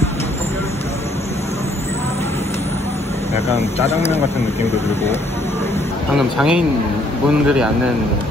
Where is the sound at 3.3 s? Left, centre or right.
Left.